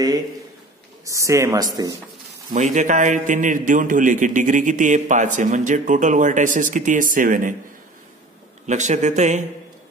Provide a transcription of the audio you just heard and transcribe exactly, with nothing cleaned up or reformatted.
Same असते. मग इथे काय त्यांनी देऊन ठेवले की डिग्री किती आहे? पाच आहे. म्हणजे टोटल व्हर्टायसेस किती आहे? सेव्हन आहे. लक्षात येत आहे?